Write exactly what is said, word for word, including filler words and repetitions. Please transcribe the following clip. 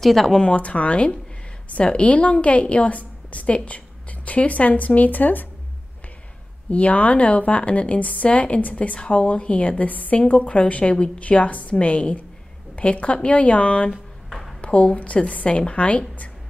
Do that one more time. So elongate your stitch to two centimeters, yarn over, and then insert into this hole here the single crochet we just made. Pick up your yarn, pull to the same height.